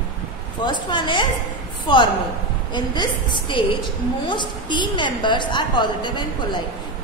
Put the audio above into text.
First one is formal. In this stage, most team members are positive and polite.